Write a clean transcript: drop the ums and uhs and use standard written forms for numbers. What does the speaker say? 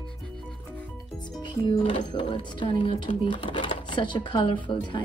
It's beautiful. It's turning out to be such a colorful tiny.